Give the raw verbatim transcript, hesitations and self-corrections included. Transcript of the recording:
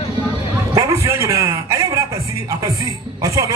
Wɔn abusua nyinaa ɛyɛ wura Akwasi Akwasi ɔsɔ ɔno.